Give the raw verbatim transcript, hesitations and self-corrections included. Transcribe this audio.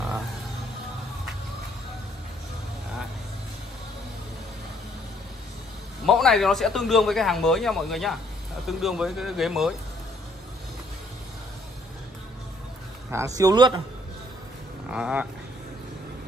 Đấy. Mẫu này thì nó sẽ tương đương với cái hàng mới nha mọi người nhá, tương đương với cái ghế mới. Hàng siêu lướt. Đấy.